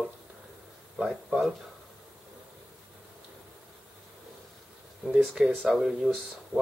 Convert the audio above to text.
Light bulb. In this case I will use